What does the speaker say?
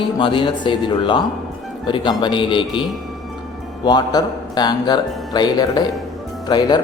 മദീനത്ത് സെയ്ദിലുള്ള ഒരു കമ്പനിയിലേക്ക് water tanker trailer.